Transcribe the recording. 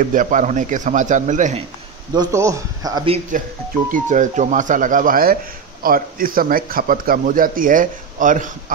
व्यापार होने के समाचार मिल रहे हैं। दोस्तों, अभी चूँकि चौमासा लगा हुआ है और इस समय खपत कम हो जाती है और